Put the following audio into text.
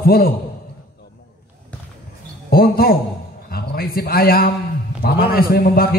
10. Untung Risip Ayam Paman SP membagi.